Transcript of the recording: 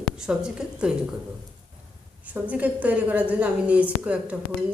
সবজি কেক তৈরি করব। সবজি কেক তৈরি করার জন্য আমি নিয়েছি কয়েকটা ফুল।